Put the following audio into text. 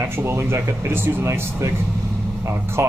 Actual welding jacket, I just use a nice thick cotton.